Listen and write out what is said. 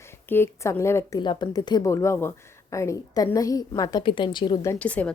की एक चांगल्या व्यक्तीला आपण तिथे बोलवावं आणि त्यांनाही मातापित्यांची, वृद्धांची सेवा.